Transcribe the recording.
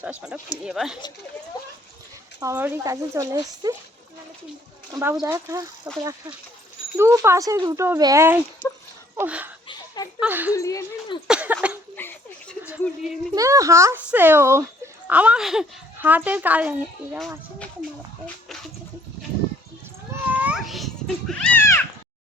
চশমাটা খুলি এবার। আমারই কাছে চলে এসেছি। বাবু দেখা, তোকে দেখা। দু পাশে দুটো ব্যাগ। হাসছে ও আমার হাতের কাজ। এরাও আছে না তো।